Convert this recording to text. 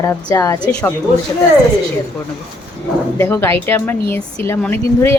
খারাপ যা আছে সব তোমাদের সাথে আস্তে আস্তে শেয়ার করে নেবো। দেখো গাড়িটা আমরা নিয়ে এসেছিলাম অনেকদিন ধরেই।